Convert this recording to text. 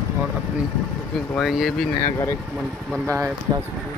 और अपनी कुकिंग करवाएँ। ये भी नया घर एक बन रहा है 50।